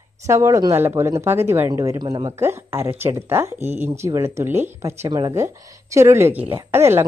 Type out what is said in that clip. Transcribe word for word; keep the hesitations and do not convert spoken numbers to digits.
സവോള ഒന്ന് നല്ലപോലെ ഒന്ന് പകുതി വഴണ്ട് വരുമ്പോൾ നമുക്ക് അരച്ചെടുത്ത ഈ ഇഞ്ചി, വെളുത്തുള്ളി, പച്ചമുളക്, ചെറുള്ളിയൊക്കെ ഇല്ലേ, അതെല്ലാം.